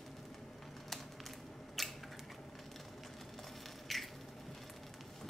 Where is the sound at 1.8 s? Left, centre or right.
Centre.